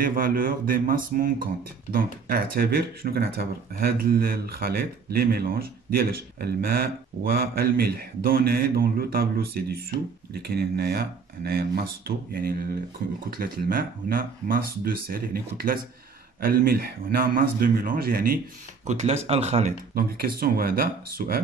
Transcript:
Les valeurs des masses manquantes. Donc اعتبر، شنو كنعتبر؟ هاد الخليط، les mélanges ديال الماء والملح donnés dans le tableau ci-dessous، اللي كاينين هنايا. هنايا ال masse d'eau يعني كتلة الماء، هنا masse de sel يعني كتلة الملح، هنا masse de mélange يعني كتلة الخليط. Donc ال question هو هذا السؤال.